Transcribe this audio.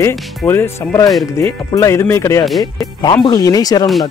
ஒரு சம்பிரதாயம் இருக்குது. அப்படிலாம் எதுவுமே கிடையாது. பாம்புகள் இணை சேரணும்னா.